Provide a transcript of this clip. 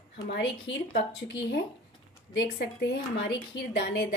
हमारी खीर पक चुकी है, देख सकते हैं हमारी खीर दाने।